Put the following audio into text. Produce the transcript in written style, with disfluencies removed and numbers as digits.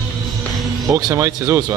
Oksemaitse suus või?